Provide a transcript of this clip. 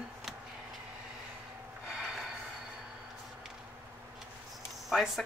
Bicycle.